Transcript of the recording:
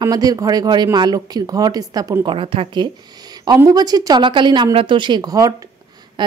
আমাদের ঘরে ঘরে মা লক্ষ্মীর ঘট স্থাপন করা থাকে। অম্বুবাচীর চলাকালীন আমরা তো সেই ঘট